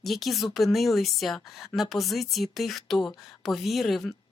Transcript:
які зупинилися на позиції тих, хто повірив.